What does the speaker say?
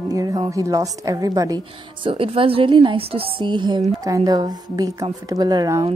You know, he lost everybody. So it was really nice to see him kind of be comfortable around.